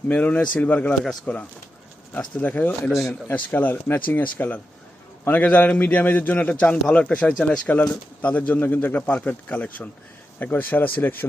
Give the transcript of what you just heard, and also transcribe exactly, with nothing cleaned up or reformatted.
মেরুনের silver colour কাজ করা। আস্তে দেখাও। এটা দেখেন, ash colour, matching ash colour. অনেকে যারা মিডিয়াম এজের জন্য একটা চান, ভালো একটা শাড়ি চান অ্যাশ কালার, তাদের জন্য কিন্তু একটা পারফেক্ট কালেকশন, একবার সেরা সিলেকশন।